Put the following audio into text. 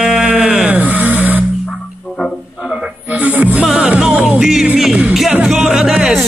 Ma non dirmi che ancora adesso.